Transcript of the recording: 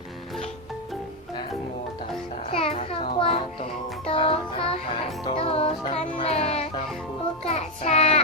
นะโมตัสสะ ภะคะวะโต อะระหะโต สัมมาสัมพุทธัสสะ